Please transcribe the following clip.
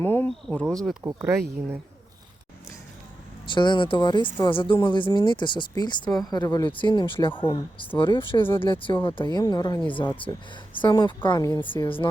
У розвитку країни. Члени товариства задумали змінити суспільство революційним шляхом, створивши задля цього таємну організацію. Саме в Кам'янці.